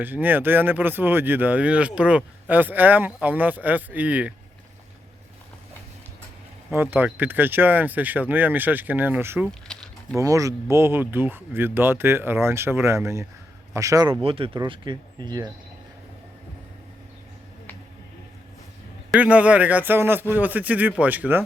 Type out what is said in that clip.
Ні, то я не про свого діда, він ж про СМ, а в нас СІ. Отак, підкачаємося зараз. Ну, я мішечки не ношу, бо можуть Богу дух віддати раніше времени. А ще роботи трошки є. Чуєш, Назарік, а це у нас оце ці дві пачки, так? Да?